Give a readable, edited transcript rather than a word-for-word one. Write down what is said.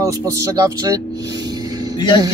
Spostrzegawczy.